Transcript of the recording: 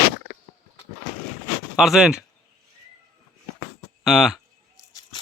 পারছেন? হ্যাঁ।